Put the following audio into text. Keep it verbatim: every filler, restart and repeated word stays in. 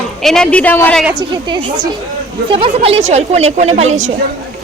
এনার দিদা মারা গেছে, খেতে এসেছি। সে পাশে পালিয়ে চল, কোণে কোণে পালিয়ে চল।